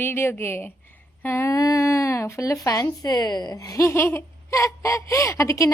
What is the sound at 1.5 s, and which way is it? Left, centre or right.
Speech, left.